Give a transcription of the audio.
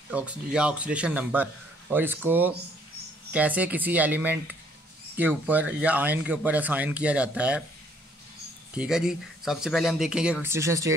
या oxidation number और इसको कैसे किसी एलिमेंट के ऊपर या आयन के ऊपर असाइन किया जाता है। ठीक है जी, सबसे पहले हम देखेंगे ऑक्सीडेशन स्टेट।